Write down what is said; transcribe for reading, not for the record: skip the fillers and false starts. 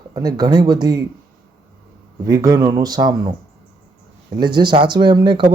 અને ઘણી બધી વિઘ્નોનો સામનો. એટલે જે સાચવે એમને ખબર.